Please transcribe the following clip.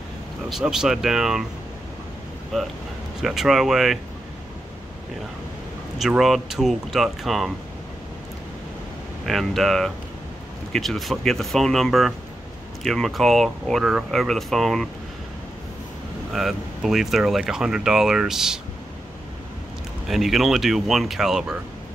That was upside down, but it's got tri-way. Yeah, GiraudTool.com, and get the phone number, give them a call, order over the phone. I believe they're like $100, and you can only do one caliber.